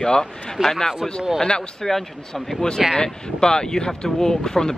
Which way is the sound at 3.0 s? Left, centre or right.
Left.